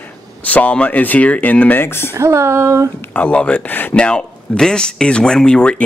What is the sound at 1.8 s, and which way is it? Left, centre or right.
Speech, left.